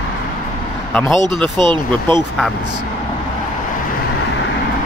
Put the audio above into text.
I'm holding the phone with both hands.